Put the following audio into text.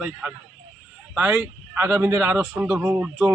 থাকবো। তাই আগামী দিনে আরও সুন্দর উজ্জ্বল।